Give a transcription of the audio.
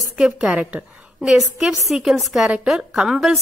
Escape character. இந்த escape sequence character.